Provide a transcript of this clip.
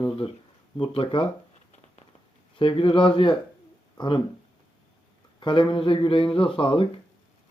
Mutlaka. Sevgili Raziye Hanım, kaleminize yüreğinize sağlık.